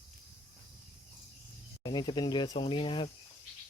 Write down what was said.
อันนี้จะเป็นเรือทรงนี้นะครับ